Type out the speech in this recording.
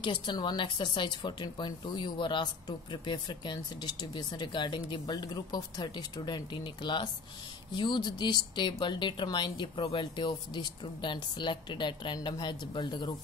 Question 1, exercise 14.2. You were asked to prepare frequency distribution regarding the blood group of 30 students in a class. Use this table, determine the probability of the student selected at random has blood group.